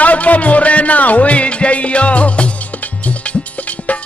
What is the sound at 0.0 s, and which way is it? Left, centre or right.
Music, left.